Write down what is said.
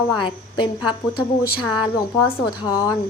วายเป็นพระพุทธบูชาหลวงพ่อโสธร